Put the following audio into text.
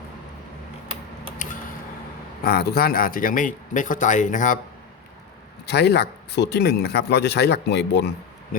ทุกท่านอาจจะยังไม่เข้าใจนะครับ ใช้หลักสูตรที่1นะครับ เราจะใช้หลักหน่วยบน